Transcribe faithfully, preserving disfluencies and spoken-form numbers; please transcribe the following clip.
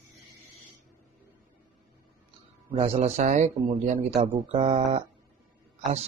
Udah selesai, kemudian kita buka.